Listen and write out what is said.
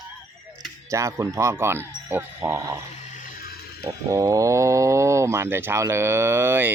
จ้าคุณพ่อก่อน โอ้โห โอ้โห มาแต่เช้าเลย